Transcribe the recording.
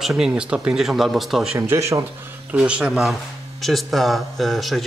Naprzemiennie 150 albo 180. Tu jeszcze mam 360.